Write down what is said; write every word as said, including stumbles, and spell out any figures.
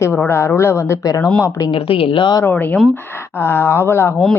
இவரோட அருளை வந்து பெறணும் அப்படிங்கிறது எல்லாரோடையும் ஆவலாகவும்.